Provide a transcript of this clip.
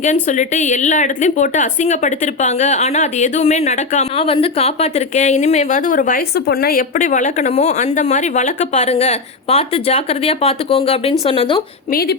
சொல்லிட்டு எல்லா இடத்துலையும் போட்டு அசிங்கப்படுத்திருப்பாங்க. ஆனால் அது எதுவுமே நடக்காம நான் வந்து காப்பாத்திருக்கேன். இனிமேவாவது ஒரு வயசு பொண்ணை எப்படி வளர்க்கணுமோ அந்த மாதிரி வளர்க்க பாருங்க, பார்த்து ஜாக்கிரதையா பார்த்துக்கோங்க அப்படின்னு சொன்னதும் மீதி.